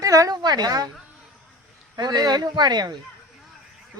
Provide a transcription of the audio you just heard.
হলেও পারি আমি। হোটেল হলেও পারি আমি।